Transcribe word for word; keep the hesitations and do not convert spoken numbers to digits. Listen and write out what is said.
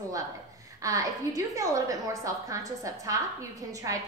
Love it. Uh, if you do feel a little bit more self-conscious up top, you can try